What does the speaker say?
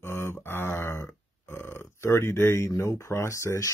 of our 30-day no process